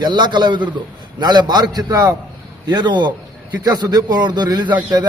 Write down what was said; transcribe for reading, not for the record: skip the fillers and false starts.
ಎಲ್ಲ ಕಲಾವಿದರದ್ದು. ನಾಳೆ ಮಾರ್ಕ್ ಚಿತ್ರ ಏನು ಕಿಚ್ಚ ಸುದೀಪ್ ಅವ್ರದ್ದು ರಿಲೀಸ್ ಆಗ್ತಾ ಇದೆ.